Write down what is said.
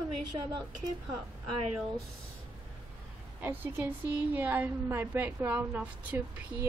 Information about K-pop idols. As you can see here, I have my background of 2PM.